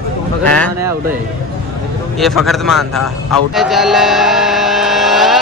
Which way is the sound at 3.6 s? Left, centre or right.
Centre.